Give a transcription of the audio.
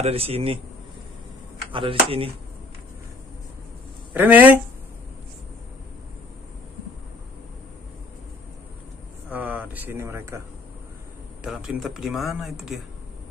Ada di sini. Ada di sini. Rene. Ah, di sini mereka. Dalam sini, tapi di mana itu dia?